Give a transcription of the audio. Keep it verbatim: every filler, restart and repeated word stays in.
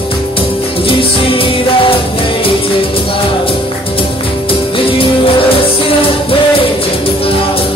Did you see that paint in the cloud? Did you ever see that paint in the cloud?